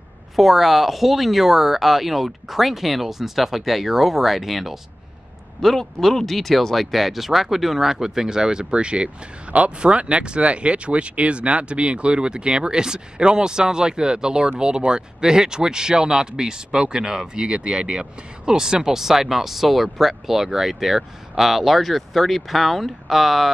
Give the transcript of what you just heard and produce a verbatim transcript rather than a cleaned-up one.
For uh, holding your, uh, you know, crank handles and stuff like that, your override handles. Little, little details like that. Just Rockwood doing Rockwood things I always appreciate. Up front next to that hitch, which is not to be included with the camper, it's, it almost sounds like the, the Lord Voldemort, the hitch which shall not be spoken of. You get the idea. Little simple side mount solar prep plug right there. Uh, larger thirty pound uh,